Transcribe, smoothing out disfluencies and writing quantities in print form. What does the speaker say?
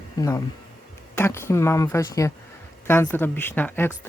No, taki mam właśnie plan zrobić na ekstra.